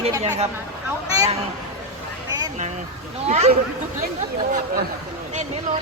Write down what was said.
เฮ็ดยังครับ เอาเต้น เต้น นั่ง นอนเต้นกี่โมงเต้นไม่ลด